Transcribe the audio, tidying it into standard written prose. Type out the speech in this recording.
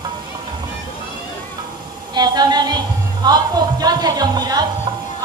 ऐसा मैंने आपको क्या कह दिया मुनिराज?